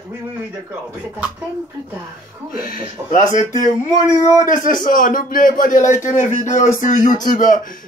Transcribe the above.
Oui, d'accord. Oui. C'est à peine plus tard. Cool. Là, c'était mon numéro de ce soir. N'oubliez pas de liker mes vidéos sur YouTube.